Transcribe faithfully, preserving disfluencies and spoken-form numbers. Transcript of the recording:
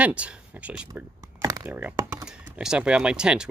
Tent. Actually, I should bring, there we go. Next up, we have my tent.